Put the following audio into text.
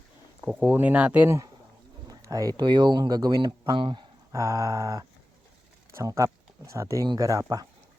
Kukunin natin. Ay ito yung gagawin ng pang sangkap sa ating garapa.